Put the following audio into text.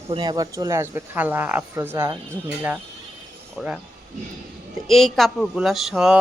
এখনই আবার চলে আসবে খালা, আফরোজা, জমিলা ওরা। তো এই কাপড়গুলা সব।